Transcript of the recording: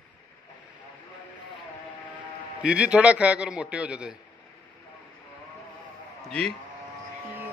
पीर जी थोड़ा खाया करो, मोटे हो जाते जी।